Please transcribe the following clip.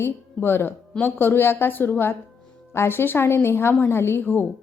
बरं, मग करूया का सुरुवात? आशिष आणि नेहा म्हणाली, हो.